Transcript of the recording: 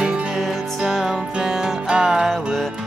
Maybe it's something I will.